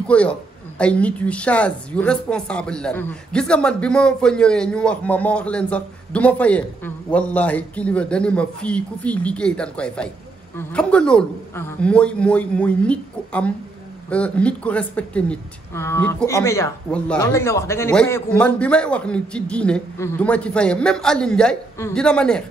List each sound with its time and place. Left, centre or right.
0.0 s speech: centre